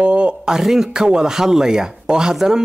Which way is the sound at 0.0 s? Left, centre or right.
Right.